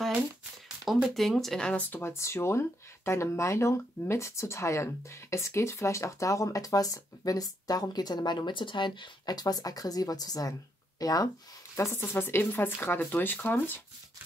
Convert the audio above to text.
Rein, unbedingt in einer Situation deine Meinung mitzuteilen. Es geht vielleicht auch darum, etwas, wenn es darum geht, deine Meinung mitzuteilen, etwas aggressiver zu sein. Ja, das ist das, was ebenfalls gerade durchkommt.